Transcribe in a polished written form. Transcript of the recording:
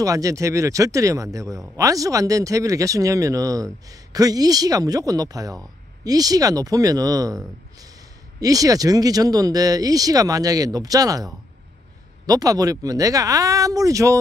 안 된 퇴비를 절대로 하면 안 되고요. 완숙 안 된 퇴비를 계속 넣으면은 그 EC가 무조건 높아요. EC가 높으면은 EC가 전기 전도인데 EC가 만약에 높잖아요. 높아버리면 내가 아무리 좋은